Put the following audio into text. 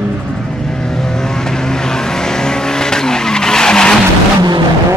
(no speech)